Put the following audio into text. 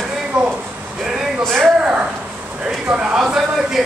An angle. Get an angle there. There you go. Now outside leg kick.